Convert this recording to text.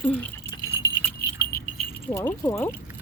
หวงหวง